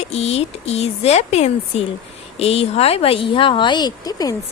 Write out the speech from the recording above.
It is a pencil. এই হয় বা ইহা হয় একটি পেন্সিল।